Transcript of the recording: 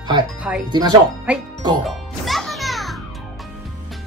はい。はい。行ってみましょう。はい。 GO！